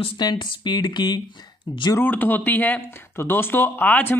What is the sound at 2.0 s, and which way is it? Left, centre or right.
Speech, left.